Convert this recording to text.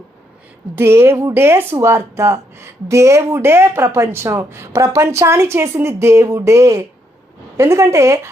దేవుడే సువార్త, దేవుడే ప్రపంచం, ప్రపంచాన్ని చేసింది దేవుడే. ఎందుకంటే